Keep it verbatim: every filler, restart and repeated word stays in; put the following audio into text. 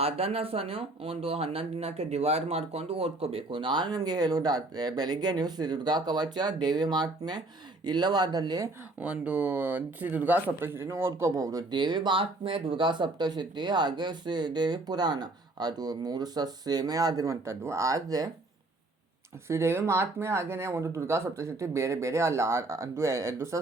ಅದನ್ನು ಸಹ ನೀವು ಒಂದು ಹನ್ನೊಂದು ದಿನಕ್ಕೆ ಡಿವೈಡ್ ಮಾಡಿಕೊಂಡು ಓದ್ಕೋಬೇಕು. ನಾನು ನಿಮಗೆ ಹೇಳುವುದಾದರೆ, ಬೆಳಿಗ್ಗೆ ನೀವು ಶ್ರೀ ದುರ್ಗಾ ಕವಚ, ದೇವಿ ಮಹಾತ್ಮೆ, ಇಲ್ಲವಾದಲ್ಲಿ ಒಂದು ಶ್ರೀ ದುರ್ಗಾ ಸಪ್ತಶತಿನ ಓದ್ಕೋಬಹುದು. ದೇವಿ ಮಹಾತ್ಮೆ, ದುರ್ಗಾ ಸಪ್ತಶತಿ ಹಾಗೆ ಶ್ರೀ ದೇವಿ ಪುರಾಣ, ಅದು ಮೂರು ಸಹ ಸೇಮೇ ಆಗಿರುವಂಥದ್ದು. ಆದರೆ ಶ್ರೀದೇವಿ ಮಹಾತ್ಮೆ ಹಾಗೆಯೇ ಒಂದು ದುರ್ಗಾ ಸಪ್ತಶತಿ ಬೇರೆ ಬೇರೆ ಅಲ್ಲ, ಅದು ಎರಡು ಸಹ.